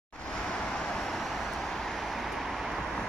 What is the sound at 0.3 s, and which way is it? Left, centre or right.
Vehicle, centre.